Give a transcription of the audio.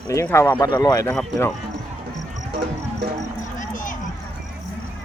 ได้ยินข่าวว่าบัตรละ100นะครับพี่น้อง